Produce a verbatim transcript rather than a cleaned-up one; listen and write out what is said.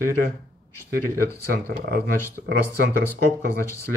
четыре, четыре это центр. А значит, раз центр скобка, значит, слева.